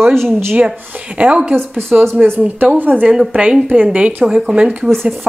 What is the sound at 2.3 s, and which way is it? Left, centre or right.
Speech, right.